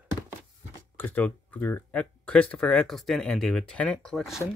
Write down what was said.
Christopher Eccleston and David Tennant collection.